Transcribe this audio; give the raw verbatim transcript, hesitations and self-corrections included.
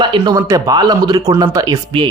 ಎನ್ನುವಂತೆ ಬಾಲ ಮುದುರಿಕೊಂಡಂತ S B I.